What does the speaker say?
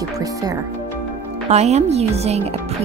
You prefer. I am using a